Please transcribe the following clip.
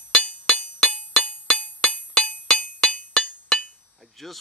I just